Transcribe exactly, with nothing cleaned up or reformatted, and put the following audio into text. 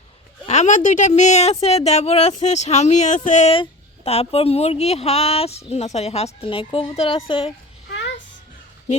আমার দুইটা মেয়ে আছে, দেবর আছে, স্বামী আছে, তারপর মুরগি, হাঁস, না সরি হাঁস তো নাই, কবুতর আছে। হাঁস।